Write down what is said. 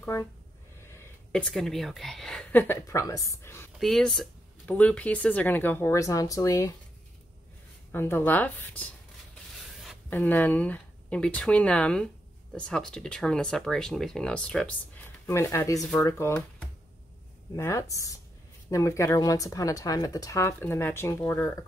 It's gonna be okay, I promise. These blue pieces are gonna go horizontally on the left, and then in between them, this helps to determine the separation between those strips. I'm gonna add these vertical mats. And then we've got our Once Upon a Time at the top and the matching border.